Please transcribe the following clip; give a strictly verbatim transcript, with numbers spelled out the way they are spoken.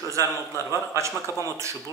Özel modlar var. Açma kapama tuşu.